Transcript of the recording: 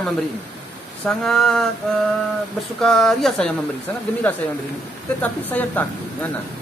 Memberi ini. Sangat bersukaria saya memberi, sangat gembira saya memberi ini. Tetapi saya takutnya, nah,